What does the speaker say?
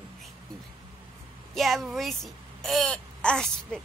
Yeah, I have a racy aspect.